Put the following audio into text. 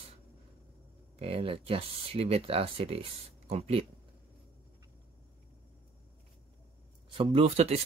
Okay, let's just leave it as it is. Complete. So Bluetooth is